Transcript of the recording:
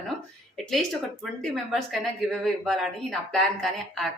At least ఒక 20 members కైనా give away ఇవ్వాలని నా ప్లాన్. కానీ ఆ